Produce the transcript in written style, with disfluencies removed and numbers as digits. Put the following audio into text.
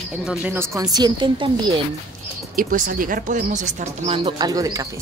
En donde nos consienten también. Y pues al llegar podemos estar tomando algo de café.